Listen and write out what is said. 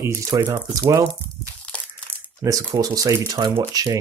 Easy to open up as well. And this of course will save you time watching.